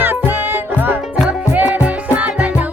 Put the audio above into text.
আছেন, চোখের ইশারায়।